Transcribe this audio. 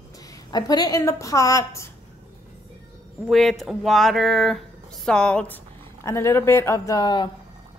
I put it in the pot with water, salt, and a little bit of the